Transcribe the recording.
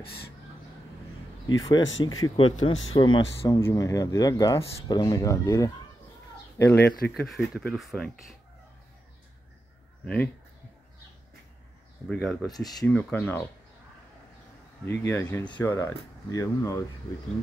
E foi assim que ficou a transformação de uma geladeira a gás para uma geladeira elétrica feita pelo Frank. Né? Obrigado por assistir meu canal. Ligue e agende seu horário. 619 81.